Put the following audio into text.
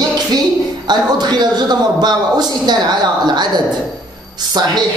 يكفي أن أدخل الجذر مربع وأس 2 على العدد الصحيح.